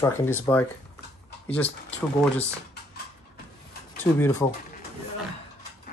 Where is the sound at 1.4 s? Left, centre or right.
Centre.